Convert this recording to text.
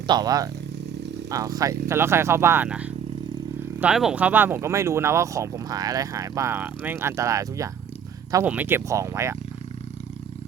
ตอบว่า อ้าวใครแล้วใครเข้าบ้านนะ ตอนที่ผมเข้าบ้านผมก็ไม่รู้นะว่าของผมหายอะไรหายบ้างอะแม่งอันตรายทุกอย่าง ถ้าผมไม่เก็บของไว้อะ